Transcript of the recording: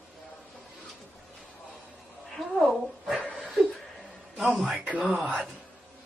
How? Oh my God.